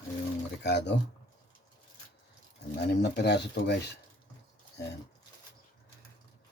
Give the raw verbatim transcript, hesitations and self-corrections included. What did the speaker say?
Yung rekado. Ayan, anim na piraso to, guys. Ayan.